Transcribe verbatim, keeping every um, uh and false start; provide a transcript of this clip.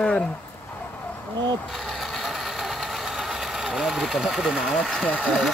Up. Karena daripada aku udah maot.